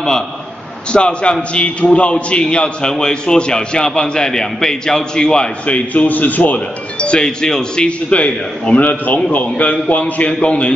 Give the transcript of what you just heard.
么照相机凸透镜要成为缩小像，放在2倍焦距外，所以猪是错的，所以只有 C 是对的。我们的瞳孔跟光圈功能。